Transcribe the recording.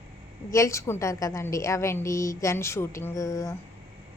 గెలుచుకుంటారు కదండి, అవండి gun shooting.